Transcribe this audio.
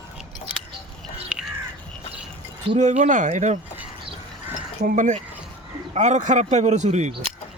চুরি হইব না, এটা কোম্পানি আরও খারাপ পাইব, চুরি হইব।